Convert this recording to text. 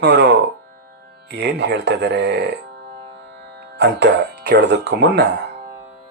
ಅವರು ಏನು ಹೇಳ್ತಾ ಇದ್ದಾರೆ ಅಂತ ಕೇಳೋದಕ್ಕೂ ಮುನ್ನ.